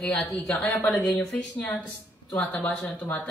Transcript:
Kay Ate Ika. Kaya pala ganyan yung face niya, tapos tumataba siya ng tumataba.